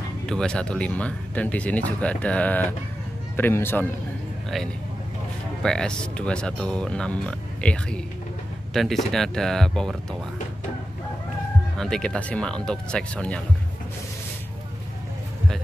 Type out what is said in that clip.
215, dan di sini juga ada Primson. Nah, ini PS 216 EHI, dan di sini ada Power Toa. Nanti kita simak untuk cek soundnya lur.